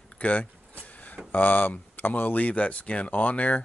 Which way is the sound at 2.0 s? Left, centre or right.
Left.